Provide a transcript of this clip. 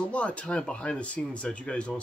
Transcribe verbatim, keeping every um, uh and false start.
A lot of time behind the scenes that you guys don't